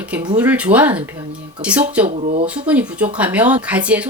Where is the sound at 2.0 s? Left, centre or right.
Right.